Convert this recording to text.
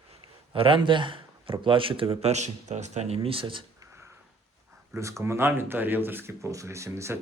Оренди проплачуєте ви перший та останній місяць, плюс комунальні та ріелторські послуги 70.